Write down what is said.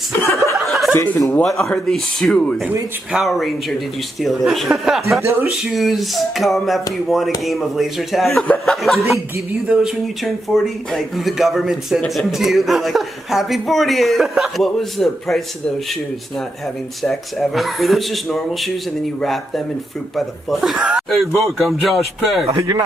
Jason, what are these shoes? Which Power Ranger did you steal those shoes? Did those shoes come after you won a game of laser tag? Do they give you those when you turn 40? Like, the government sends them to you? They're like, happy 40th! What was the price of those shoes, not having sex ever? Were those just normal shoes and then you wrap them in fruit by the foot? Hey, look, I'm Josh Peck. You're not.